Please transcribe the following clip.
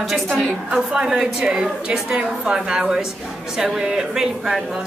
Just 5:02, just over 5 hours. So we're really proud of our